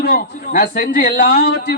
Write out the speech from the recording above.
நான் செஞ்ச எல்லாவற்றையும்.